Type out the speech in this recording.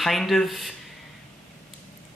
Kind of.